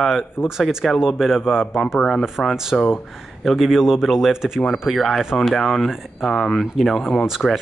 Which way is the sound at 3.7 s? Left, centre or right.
Centre.